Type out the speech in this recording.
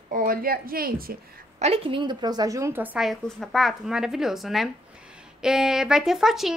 Olha, gente, olha que lindo pra usar junto a saia com o sapato. Maravilhoso, né? Vai ter fotinho.